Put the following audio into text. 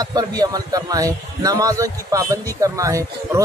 पर भी अमल करना है, नमाज़ों की पाबंदी करना है।